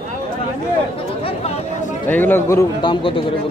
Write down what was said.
এইগুলো গরুর দাম কত করে?